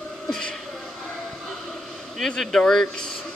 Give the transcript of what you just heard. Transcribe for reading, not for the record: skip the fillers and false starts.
You guys are dorks.